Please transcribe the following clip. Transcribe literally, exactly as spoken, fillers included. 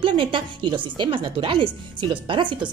Planeta y los sistemas naturales. Si los parásitos